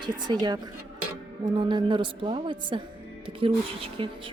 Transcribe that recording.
Чи це як? Воно не розплавиться? Такі ручечки.